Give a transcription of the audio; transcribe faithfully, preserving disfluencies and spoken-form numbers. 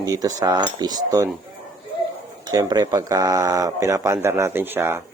Dito sa piston. Siyempre, pagka pinapaandar natin siya,